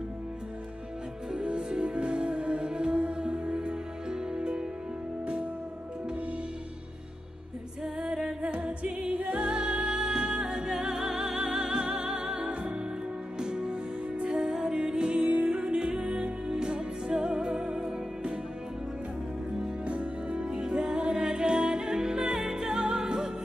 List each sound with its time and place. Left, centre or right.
1.5 s music: right
7.8 s music: right
8.4 s singing: right
8.6 s music: right
9.1 s music: right
9.4 s music: right
9.9 s music: right
11.6 s music: right
14.7 s music: right
15.2 s music: right
15.5 s music: right
19.8 s music: right
20.5 s music: right